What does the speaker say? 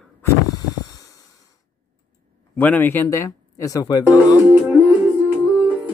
Bueno, mi gente, eso fue todo.